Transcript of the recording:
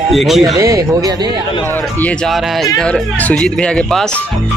एक ही हो गया रे। और ये जा रहा है इधर सुजीत भैया के पास।